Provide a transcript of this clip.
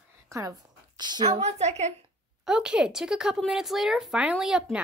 Kind of chill. 1 second. Okay, took a couple minutes later, finally up now.